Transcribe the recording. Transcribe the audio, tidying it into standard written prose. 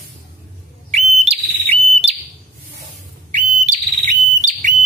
(no speech)